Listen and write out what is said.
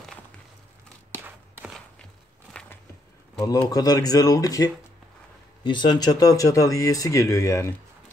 Vallahi o kadar güzel oldu ki insan çatal çatal yiyesi geliyor yani.